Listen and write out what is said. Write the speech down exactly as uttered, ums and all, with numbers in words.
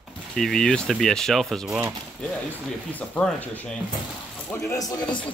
T V used to be a shelf as well. Yeah, it used to be a piece of furniture, Shane. Look at this, look at this, look.